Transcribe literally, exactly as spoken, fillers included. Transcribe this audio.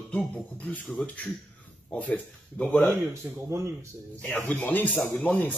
Dos beaucoup plus que votre cul, en fait. Donc voilà. C'est un good morning. Et un good morning, c'est un good morning.